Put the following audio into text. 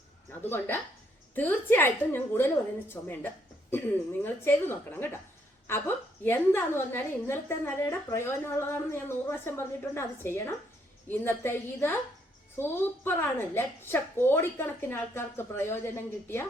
അതുകൊണ്ട് തീർച്ചയായിട്ടും ഞാൻ കൂടുതൽ പറയുന്ന ചുമയുണ്ട്, നിങ്ങൾ ചെയ്തു നോക്കണം കേട്ടോ. അപ്പം എന്താന്ന് പറഞ്ഞാൽ ഇന്നലത്തെ നരയുടെ പ്രയോജനമുള്ളതാണെന്ന് ഞാൻ 100 പ്രാവശ്യം പറഞ്ഞിട്ടുണ്ട്, അത് ചെയ്യണം. ഇന്നത്തെ ഇത് സൂപ്പറാണ്. ലക്ഷക്കോടിക്കണക്കിന് ആൾക്കാർക്ക് പ്രയോജനം കിട്ടിയ.